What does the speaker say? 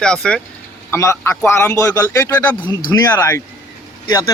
আছে আমাৰ আকৌ আৰম্ভ হৈ গ'ল। এইটো এটা ধুনীয়া ৰাইড ইয়াতে।